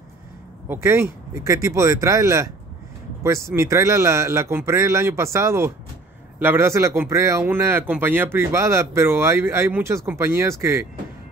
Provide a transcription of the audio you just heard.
Ok, ¿qué tipo de traila? Pues mi traila la compré el año pasado. La verdad se la compré a una compañía privada, pero hay muchas compañías que